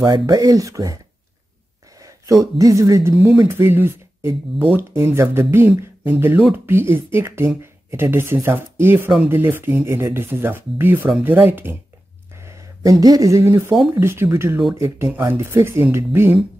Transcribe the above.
Divided by L square. So these will be the moment values at both ends of the beam when the load P is acting at a distance of A from the left end and a distance of B from the right end. When there is a uniformly distributed load acting on the fixed-ended beam,